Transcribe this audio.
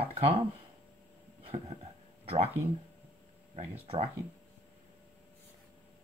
Com. Drocking, I guess Drocking.